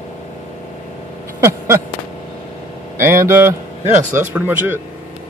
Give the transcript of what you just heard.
And yeah, so that's pretty much it.